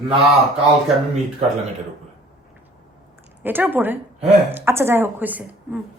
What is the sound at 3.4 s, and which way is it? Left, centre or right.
Speech, centre.